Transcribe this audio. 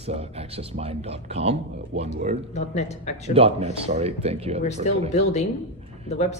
Accessmind.com, one word. .net, actually. .net, sorry. Thank you. We're still building the website.